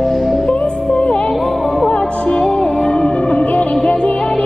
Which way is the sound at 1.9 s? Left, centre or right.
Left.